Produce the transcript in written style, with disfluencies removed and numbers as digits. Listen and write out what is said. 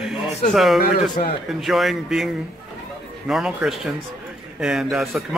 So we're just enjoying being normal Christians. And so come